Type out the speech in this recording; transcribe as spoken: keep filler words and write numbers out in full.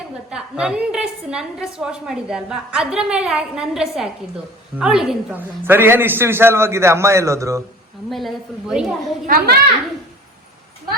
ಗೊತ್ತಾ, ನನ್ ಡ್ರೆಸ್ ನನ್ ಡ್ರೆಸ್ ವಾಶ್ ಮಾಡಿದೆ ಅಲ್ವಾ, ಅದ್ರ ಮೇಲೆ ಹಾಕ್- ನನ್ ಡ್ರೆಸ್ ಹಾಕಿದ್ದು, ಅವಳಿಗೇನ್ ಪ್ರಾಬ್ಲಮ್? ಸರಿ, ಏನ್ ಇಷ್ಟು ವಿಶಾಲವಾಗಿದೆ? ಅಮ್ಮ ಎಲ್ಲೋದ್ರು? ಅಮ್ಮ ಎಲ್ಲ ಫುಲ್ ಬೋರಿಂಗ್. ಅಮ್ಮ.